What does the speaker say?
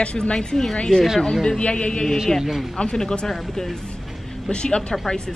She was 19, right? Yeah, she had her own business. Yeah. I'm finna go to her because, but she upped her prices.